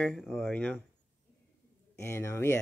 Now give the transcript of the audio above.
Or, you know. And yeah.